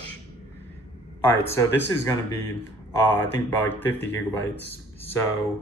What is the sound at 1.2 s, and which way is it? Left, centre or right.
Speech, centre.